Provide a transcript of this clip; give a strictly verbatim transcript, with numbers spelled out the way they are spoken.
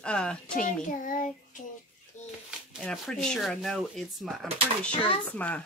Uh, Teami. And I'm pretty sure I know it's my, I'm pretty sure it's my.